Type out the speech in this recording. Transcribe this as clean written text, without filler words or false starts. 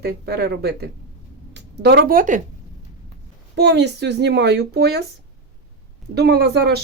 Переробити. До роботи! Повністю знімаю пояс. Думала зараз.